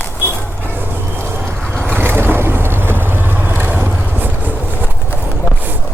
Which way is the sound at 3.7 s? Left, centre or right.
Right.